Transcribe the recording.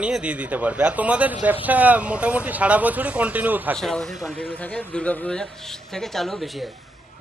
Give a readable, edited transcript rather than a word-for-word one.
নিয়ে দিয়ে দিতে পারবে। আর তোমাদের ব্যবসা মোটামুটি সারা বছরই কন্টিনিউ থাকে? সারা বছর কন্টিনিউ থাকে, দুর্গাপূজা থেকে চালু বেশি হয়।